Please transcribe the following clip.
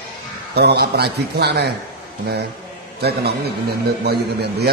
ត្រង់អបរាជិកខ្លះណាណាតែក្នុងនេះគេមានលើកមកយើងគេមានរៀន។